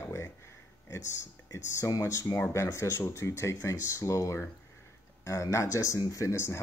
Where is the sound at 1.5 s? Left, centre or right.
Left.